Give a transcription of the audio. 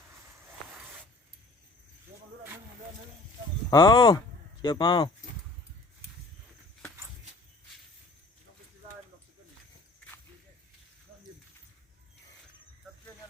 เอาเสียบเอา